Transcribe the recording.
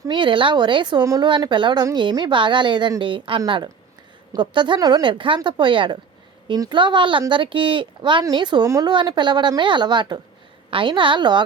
మీరిలా ఒరే సోములు అని పిలవడం ఏమీ బాగాలేదండి అన్నాడు. గుప్తధనుడు నిర్ఘాంతపోయాడు. ఇంట్లో వాళ్ళందరికీ వాణ్ణి సోములు అని పిలవడమే అలవాటు. అయినా.